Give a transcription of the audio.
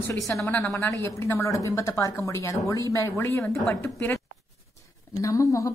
சொல்லி சொன்னோம்னா நம்மளால எப்படி நம்மளோட பிம்பத்தை பார்க்க முடியும்? அது ஒளியை வந்து பட்டு பிற நம்ம முகம்.